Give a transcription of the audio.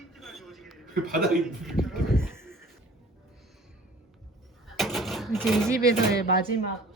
바닥이 이제 이 집에서의 마지막.